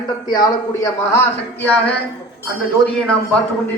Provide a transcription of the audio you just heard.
அண்டத்தை ஆளக்கூடிய மகா சக்தியாக அந்த ஜோதியை நாம் பார்த்து கொண்டிருக்கிறோம்.